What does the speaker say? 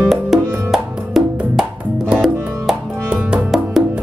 (no speech)